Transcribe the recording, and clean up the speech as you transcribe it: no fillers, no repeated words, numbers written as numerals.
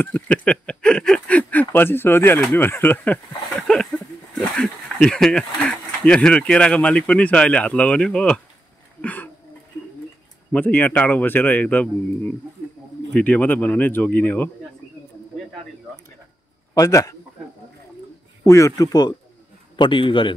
पछि सोधिहाल्यो नि भनेर। यहाँनिर केराको मालिक पनि छ अहिले हात लगाउने हो। म चाहिँ यहाँ टाढो बसेर एकदम भिडियो मात्रै बनाउने जोगिने हो। अझ त उयो टुप्पोपट्टि उयो गऱ्यो।